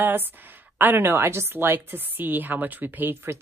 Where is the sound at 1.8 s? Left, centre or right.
Right.